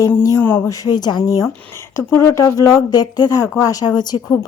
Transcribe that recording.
নিয়ম অবশ্যই জানিও। তো পুরোটা ব্লগ দেখতে থাকো, আশা করছি খুব।